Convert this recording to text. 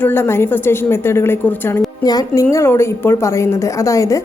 Manifestation മെത്തേഡുകളെ കുറിച്ചാണ് ഞാൻ നിങ്ങളോട് ഇപ്പോൾ പറയുന്നത്. അതായത്